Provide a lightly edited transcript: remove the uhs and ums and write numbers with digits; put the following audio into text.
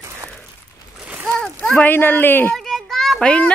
Finally. Ay.